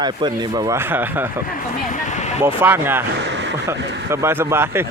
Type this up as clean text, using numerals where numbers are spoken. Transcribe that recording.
เปิ้นนี่แบบว่า บ่ฟังอ่ะ สบายสบาย